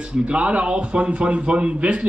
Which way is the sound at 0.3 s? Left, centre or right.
Right.